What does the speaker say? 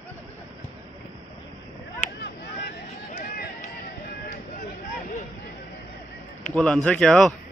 गोल हान्छ क्या हो?